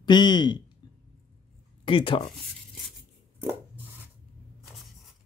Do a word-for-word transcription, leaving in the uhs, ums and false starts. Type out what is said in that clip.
B. Guitar.